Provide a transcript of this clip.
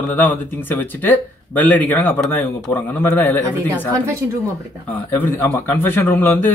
தான் வந்து திங்ஸை வச்சுட்டு பெல் அடிக்கிறாங்க, அப்புறம் தான் இவங்க போறாங்க. அந்த மாதிரி தான் every thing. Confession room அப்படிதான். எவ்ரி ஆமா, கன்ஃபெஷன் ரூம்ல வந்து.